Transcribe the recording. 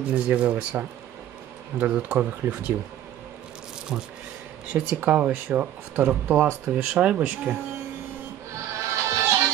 Не з'явилося додаткових люфтів. От. Ще цікаво, що фторопластові шайбочки.